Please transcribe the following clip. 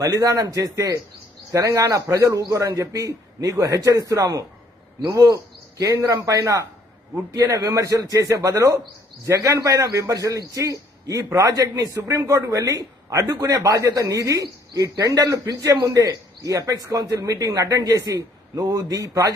బలిదానం చేస్తే తెలంగాణ ప్రజలు ఊరుకోరని చెప్పి నీకు హెచ్చరిస్తున్నాము. నువ్వు కేంద్రం పైన ఉట్టిన విమర్శలు చేసే బదులు జగన్ పైన విమర్శలు ఇచ్చి ఈ ప్రాజెక్ట్ ని సుప్రీంకోర్టుకు వెళ్లి అడ్డుకునే బాధ్యత నీది. ఈ టెండర్లు పిలిచే ముందే ఈ apex council meeting attend చేసి నువ్వు ఈ ప్రాజెక్ట్.